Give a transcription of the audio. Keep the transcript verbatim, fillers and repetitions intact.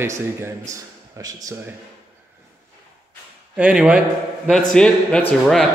P C gamers, I should say. Anyway, that's it. That's a wrap.